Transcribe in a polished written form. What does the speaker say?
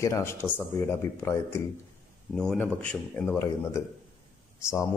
ഐക്യരാഷ്ട്രസഭയുടെ അഭിപ്രായത്തിൽ ന്യൂനപക്ഷം എന്ന് പറയുന്നത്.